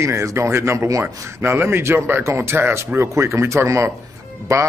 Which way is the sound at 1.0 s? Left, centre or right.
Right.